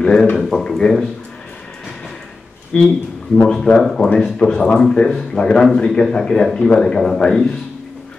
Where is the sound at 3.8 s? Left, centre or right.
Centre.